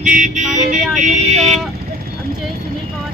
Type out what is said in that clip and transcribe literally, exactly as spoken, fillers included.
माननीय आयुक्त आमचे सुनील पवार.